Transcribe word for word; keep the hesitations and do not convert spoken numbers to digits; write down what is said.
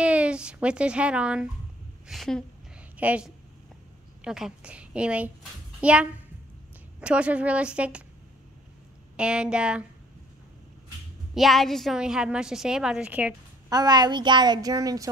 Is with his head on. Okay. Okay. Anyway, yeah. Torso's realistic. And, uh, yeah, I just don't really have much to say about this character. All right, we got a German soldier.